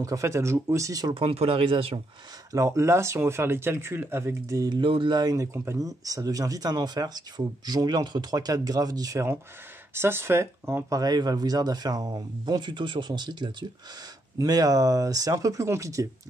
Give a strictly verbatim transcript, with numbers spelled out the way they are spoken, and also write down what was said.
Donc en fait, elle joue aussi sur le point de polarisation. Alors là, si on veut faire les calculs avec des load lines et compagnie, ça devient vite un enfer, parce qu'il faut jongler entre trois quatre graphes différents. Ça se fait, hein, pareil, Valve Wizard a fait un bon tuto sur son site là-dessus. Mais euh, c'est un peu plus compliqué.